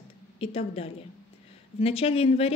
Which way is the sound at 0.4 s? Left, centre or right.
Left.